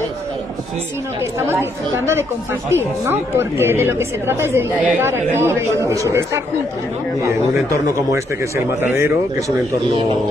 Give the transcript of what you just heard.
Sino que estamos disfrutando de compartir, ¿no? Porque de lo que se trata es de disfrutar aquí, de estar juntos, ¿no? Y en un entorno como este, que es el Matadero, que es un entorno